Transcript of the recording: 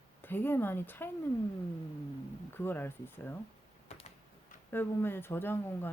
되게 많이 차 있는 그걸 알 수 있어요. 여기 보면 저장 공간.